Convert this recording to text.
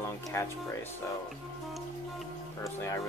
Catch Prey, so personally I